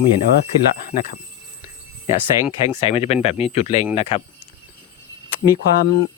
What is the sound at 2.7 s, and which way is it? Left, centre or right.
Speech, left.